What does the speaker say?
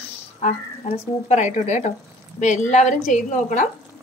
നല്ല സൂപ്പറായിട്ടുണ്ട് കേട്ടോ. അപ്പോൾ എല്ലാവരും ചെയ്ത് നോക്കണം.